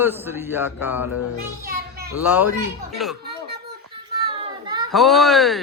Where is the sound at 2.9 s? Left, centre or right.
Centre.